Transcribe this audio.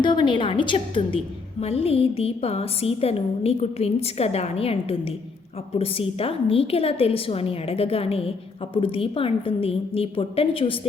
8వ నెల అని చెప్తుంది. మళ్ళీ దీప సీతను నీకు ట్విన్స్ కదా అని అంటుంది. అప్పుడు సీత నీకెలా తెలుసు అని అడగగానే అప్పుడు దీప అంటుంది, నీ పొట్టను చూస్తే.